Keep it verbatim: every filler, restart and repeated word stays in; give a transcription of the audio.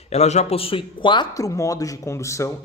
Ela já possui quatro modos de condução.